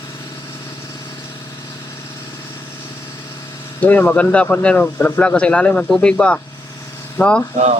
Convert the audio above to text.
Yun yung maganda pa niya, no? Vlog-vlog sa ilalim ng tubig ba? No? Oo.